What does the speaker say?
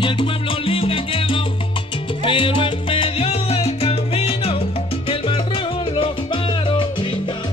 Y el pueblo libre quedó, pero en medio del camino el mar rojo los paró.